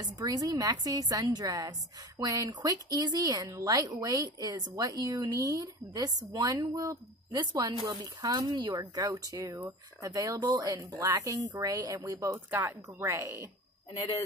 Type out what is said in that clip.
Breezy Maxi Sundress. When quick, easy, and lightweight is what you need, this one will become your go-to. Available in black and gray, and we both got gray. And it